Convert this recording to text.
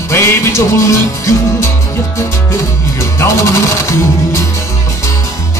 Baby, don't look good, yeah, you don't look good.